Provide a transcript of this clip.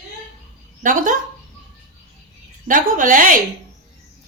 ডাকো তো, ডাকো, বলে এই।